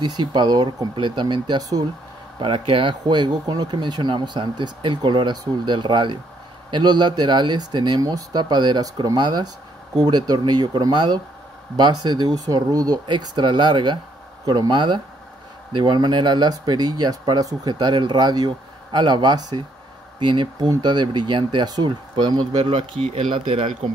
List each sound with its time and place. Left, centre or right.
0.0 s speech: right
1.6 s speech: right
2.3 s speech: right
6.7 s speech: right
8.0 s speech: right
13.0 s speech: right
14.4 s speech: right
20.2 s speech: right